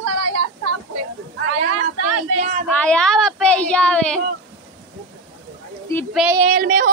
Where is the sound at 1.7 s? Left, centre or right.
Right.